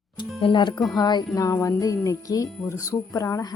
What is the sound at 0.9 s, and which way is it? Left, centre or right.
Speech, left.